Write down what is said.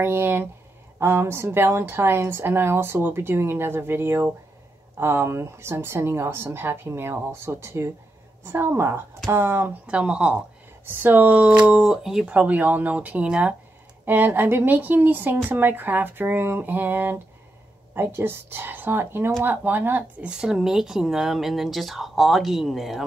In some Valentines, and I also will be doing another video because I'm sending off some happy mail also to Thelma Hall. So you probably all know Tina, and I've been making these things in my craft room, and I just thought, you know what, why not, instead of making them and then just hogging them.